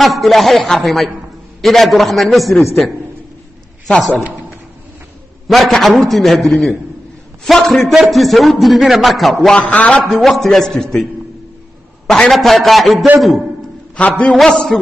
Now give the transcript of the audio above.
Naf Ilaahay xarimay, Cibaaduraxmaan ma sinaystaan. Saas ale. Marka carruurtiina ha dilinina, faqri dartiis ha u dilinina. Marka waa xaaladii waktigaas jirtay, waxayna tahay qaacidadu haddii wasfigu.